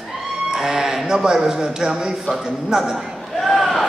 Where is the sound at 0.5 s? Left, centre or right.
Centre.